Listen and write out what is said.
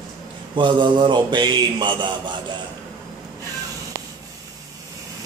Well, the little bean motherfucker.